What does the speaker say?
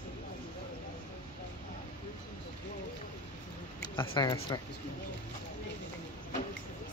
ලස්සනයි ලස්සනයි.